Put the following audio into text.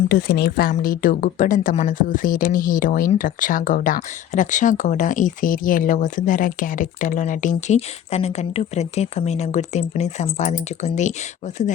To cine family 2 Guppedantha Manasu serial heroine Raksha Gowda. Raksha Gowda ఈ సీరియల్లో వసుధర క్యారెక్టర్లో నటించి తనకంటూ ప్రత్యేకమైన గుర్తింపుని సంపాదించుకుంది. వసుధర.